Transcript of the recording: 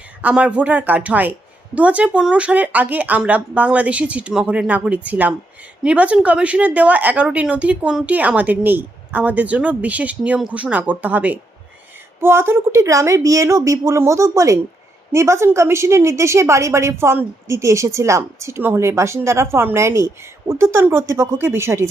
আমার voter card হয়। 2015 সালের আগে আমরা বাংলাদেশি ছিটমহলের নাগরিক ছিলাম। নির্বাচন কমিশনের দেওয়া 11টি নথির কোনটি আমাদের নেই। আমাদের জন্য বিশেষ নিয়ম ঘোষণা করতে হবে। পোয়াথরকুটি গ্রামের বিএলও বিপুল মোদক বলেন, নির্বাচন কমিশনের নির্দেশে বাড়ি বাড়ি ফর্ম দিতে এসেছিলাম। ছিটমহলের বাসিন্দারা ফর্ম নেয়নি। ঊর্ধ্বতন কর্তৃপক্ষকে বিষয়টি।